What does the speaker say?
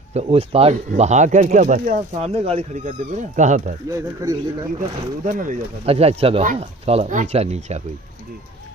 तो उस पार बहा कर क्या बस सामने गाड़ी खड़ी कर दे ना। कहाँ पर? ये इधर खड़ी हो जाएगी, उधर ना ले जाता। अच्छा चलो, हाँ थोड़ा ऊंचा नीचा हुई। जी।